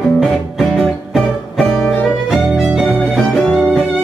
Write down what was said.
(no speech)